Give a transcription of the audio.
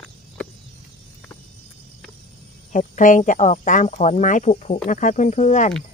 เห็ดแครงจะออกตามขอนไม้ผุๆนะคะเพื่อนๆ